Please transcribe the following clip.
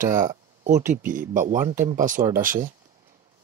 একটা ওটিপি বা one time password আসে।